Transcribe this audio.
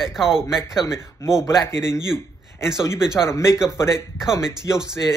Called Matt Kellerman more blacker than you. And so you've been trying to make up for that comment T.O. said.